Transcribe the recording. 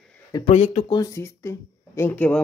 El proyecto consiste en que